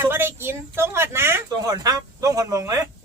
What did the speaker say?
บ่ได้กินส่งฮอดนะ ส่งหอนครับส่งหอนหมองเลย